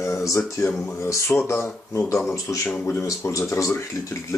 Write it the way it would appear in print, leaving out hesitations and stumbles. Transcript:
Затем сода, ну в данном случае мы будем использовать разрыхлитель для